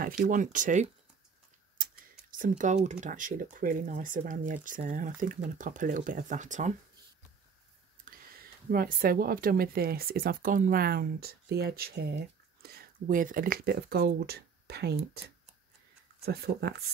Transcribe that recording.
If you want to, some gold would actually look really nice around the edge there, and I think I'm going to pop a little bit of that on. Right, so what I've done with this is I've gone round the edge here with a little bit of gold paint. So I thought that's